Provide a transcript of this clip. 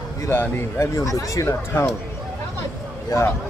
Ila ni yani hiyo ndo China Town. Yeah.